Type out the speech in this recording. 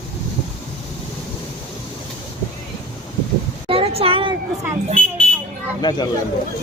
சேனலுக்கு சப்ஸ்கிரைப் பண்ணுங்க. என்ன சேனல்?